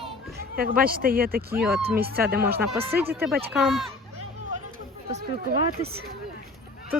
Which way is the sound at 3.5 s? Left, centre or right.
Centre.